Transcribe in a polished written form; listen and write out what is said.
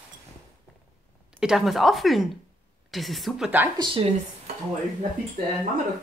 Ich darf mir's auffüllen. Das ist super, danke schön. Das ist toll. Na bitte, machen wir doch.